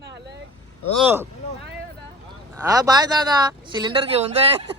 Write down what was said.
हो, हा, बाय दादा, सिलेंडर घेऊन जाय.